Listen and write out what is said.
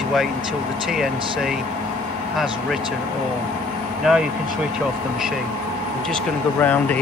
Wait until the TNC has written all. Now you can switch off the machine. I'm just going to go round.